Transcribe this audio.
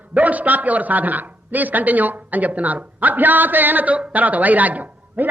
Don't stop your sadhana, please continue అని చెప్తున్నారు. అభ్యాసేనతు తర్వాత వైరాగ్యం.